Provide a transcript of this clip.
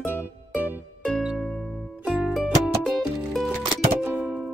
(no speech)